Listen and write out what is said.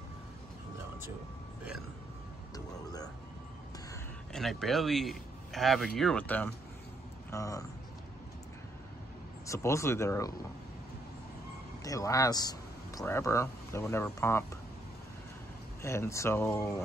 And that one too, and the one over there. And I barely have a year with them. Supposedly they last forever. They will never pop. And so